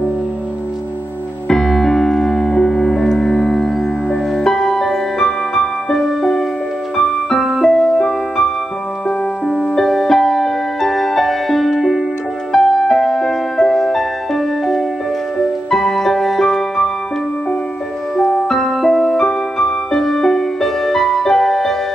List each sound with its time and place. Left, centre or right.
1.5 s music: centre
9.5 s music: centre
18.1 s music: centre
18.5 s music: centre